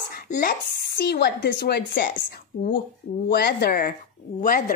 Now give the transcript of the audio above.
Let's see what this word says. Weather, weather.